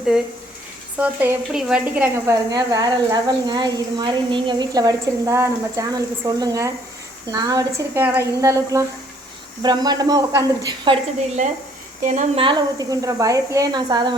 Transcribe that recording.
சோத்தை எப்படி வடிக்கிறாங்க பாருங்கள், வேறு லெவலுங்க. இது மாதிரி நீங்கள் வீட்டில் வடிச்சிருந்தா நம்ம சேனலுக்கு சொல்லுங்கள். நான் வடிச்சிருக்கேன், ஆனால் இந்த அளவுக்குலாம் பிரம்மாண்டமாக உட்காந்துக்கிட்டு வடித்தது இல்லை. ஏன்னா மேலே ஊற்றிக்குன்ற பயத்துலேயே நான் சாதம்.